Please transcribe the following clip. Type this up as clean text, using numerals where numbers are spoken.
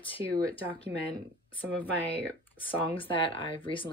To document some of my songs that I've recently